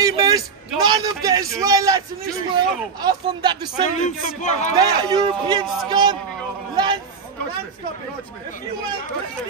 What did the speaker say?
Is none of the Israelites in Israel are from that descendants. They are European scum. Land scummers. If you were